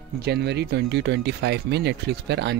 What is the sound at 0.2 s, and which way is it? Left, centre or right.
Speech, right.